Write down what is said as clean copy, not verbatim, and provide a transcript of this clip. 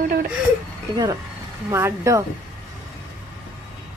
ମାଡ଼।